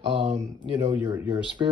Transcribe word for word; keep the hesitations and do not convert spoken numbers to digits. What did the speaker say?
um, you know, your, your spiritual.